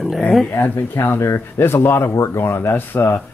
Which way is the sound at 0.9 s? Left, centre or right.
Left.